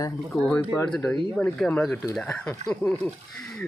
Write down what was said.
കോഴി പാർട്സ് ഈ പണിക്ക് നമ്മളെ കിട്ടൂല.